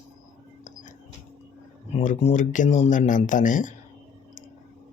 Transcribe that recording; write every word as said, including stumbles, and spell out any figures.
మురికి మురికి కింద ఉందండి అంతానే.